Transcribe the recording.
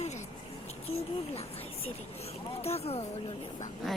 কি রোদ লাগাইছে রে, কোথা খাওয়া হলো না বাংলা।